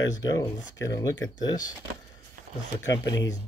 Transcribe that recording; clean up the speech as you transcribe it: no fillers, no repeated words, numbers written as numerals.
Guys, go. Let's get a look at this. This is the company's